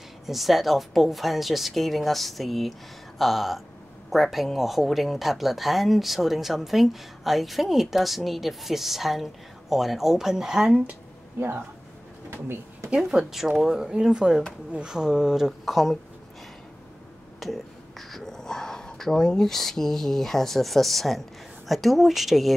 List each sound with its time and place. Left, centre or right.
0.3 s speech: centre
11.3 s speech: right
12.9 s speech: centre
17.4 s speech: centre